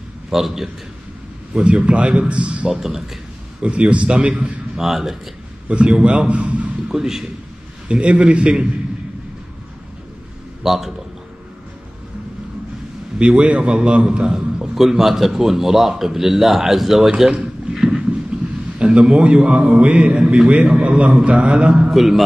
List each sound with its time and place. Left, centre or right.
0.3 s a man's voice: centre
1.5 s a man's voice: right
2.7 s a man's voice: centre
3.6 s a man's voice: right
4.7 s a man's voice: centre
5.7 s a man's voice: right
6.9 s a man's voice: centre
7.9 s a man's voice: right
10.6 s a man's voice: centre
13.2 s a man's voice: right
14.3 s a man's voice: centre
17.2 s a sound: centre
18.8 s a man's voice: right
21.9 s a man's voice: centre